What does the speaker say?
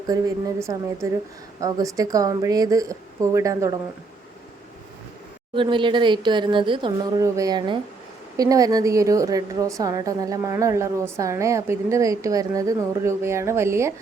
ഒരു വരുന്നൊരു സമയത്തൊരു ഓഗസ്റ്റൊക്കെ ആകുമ്പോഴേ ഇത് പൂവിടാൻ തുടങ്ങും. ബോഗൺവില്ലയുടെ റേറ്റ് വരുന്നത് 90 രൂപയാണ്. പിന്നെ വരുന്നത് ഈ ഒരു റെഡ് റോസാണ് കേട്ടോ. നല്ല മണമുള്ള റോസാണ്. അപ്പോൾ ഇതിന്റെ റേറ്റ് വരുന്നത് 100 രൂപയാണ്. വലിയ